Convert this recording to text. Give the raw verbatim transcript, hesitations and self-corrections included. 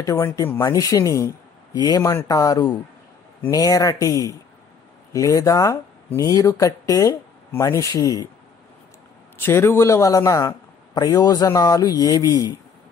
అటువంటి మనిషిని ఏమంటారు? నేరటి లేదా నీరు కట్టే మనిషి. చెరువుల వలన ప్రయోజనాలు ఏవి?